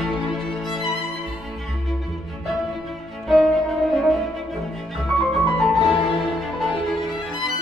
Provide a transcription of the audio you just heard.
(no speech)